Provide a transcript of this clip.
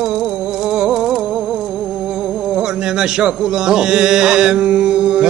Neme şakulanım.